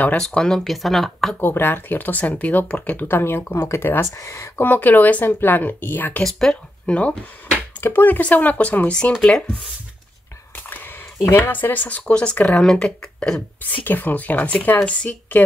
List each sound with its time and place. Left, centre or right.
0.2 s speech: centre
1.4 s speech: left
3.1 s a woman's voice: left
4.6 s a woman's voice: left
6.2 s speech: centre
6.9 s speech: centre
7.8 s speech: left
10.5 s a sound: left
11.3 s speech: left; by 13.4 s centre
13.6 s speech: left